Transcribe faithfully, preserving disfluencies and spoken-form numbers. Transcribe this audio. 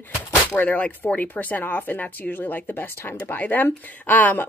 Where they're like forty percent off, and that's usually like the best time to buy them. Um,